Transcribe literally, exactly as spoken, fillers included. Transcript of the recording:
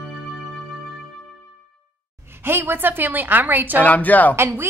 Hey, what's up, family? I'm Rachel. And I'm Joe. And we